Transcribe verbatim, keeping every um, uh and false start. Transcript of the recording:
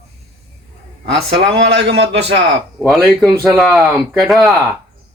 আসসালামু আলাইকুম মাতবর সাহেব। ওয়ালাইকুম সালাম। কেঠা?